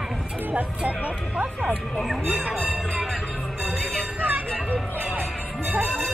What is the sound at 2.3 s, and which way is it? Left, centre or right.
Speech, right.